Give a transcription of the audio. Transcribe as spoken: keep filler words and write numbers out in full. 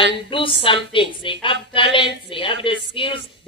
Do some things. They have talents, they have the skills.